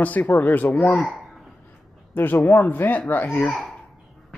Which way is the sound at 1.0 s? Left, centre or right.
Centre.